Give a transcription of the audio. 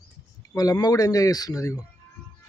వాళ్ళ అమ్మ కూడా ఎంజాయ్ చేస్తున్నది ఇగో.